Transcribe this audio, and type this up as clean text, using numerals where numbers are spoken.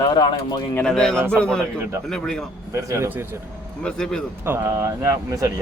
അവരാണ് നമുക്ക് ഇങ്ങനെ സപ്പോർട്ടൊക്കെ കിട്ടാം. എന്നെ വിളിക്കണം. തീർച്ചയായിട്ടും. തീർച്ചയായിട്ടും. നമ്പർ സേവ് ചെയ്തു. ഞാൻ മിസ് അടിക്കാം.